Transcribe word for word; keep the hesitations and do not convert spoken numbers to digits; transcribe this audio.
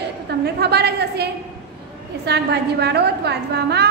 તો તમને ખબર જ હશે કે શાકભાજીવાળો વાજવામાં.